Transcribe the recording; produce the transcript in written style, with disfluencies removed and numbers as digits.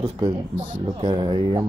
Pues lo que haríamos.